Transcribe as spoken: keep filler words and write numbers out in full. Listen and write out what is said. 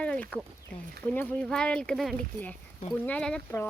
കളിക്കും. കുഞ്ഞ free fire കളിക്കുന്ന കണ്ടിട്ടില്ലേ? കുഞ്ഞല്ലാതെ പ്രോ.